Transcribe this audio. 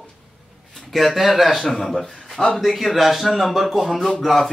कहते हैं rational number. अब देखिए रैशनल नंबर को हम लोग ग्राफिक।